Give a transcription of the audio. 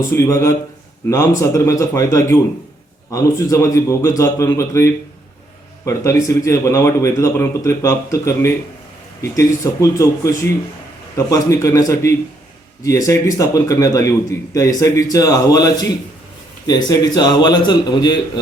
महसूल विभागात नाम साधर्म्याचा फायदा घेऊन अनुसूचित जमाती बोगस जात प्रमाणपत्रे, पडताळणी समितीच्या बनावट वैधता प्रमाणपत्रे प्राप्त करणे इत्यादी सखोल चौकशी तपासणी करण्यासाठी जी SIT स्थापन करण्यात आली होती, त्या SITच्या अहवालाचं म्हणजे.